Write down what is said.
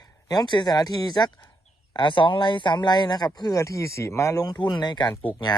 ยอมเสียสละที่จัก 2 ไร่ 3 ไร่นะครับ เพื่อที่สิมาลงทุนในการปลูกหญ้า